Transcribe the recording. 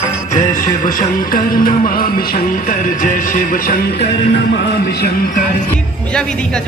जय शिव शंकर नमामि शंकर, जय शिव शंकर नमामि शंकर। आज की पूजा विधि का।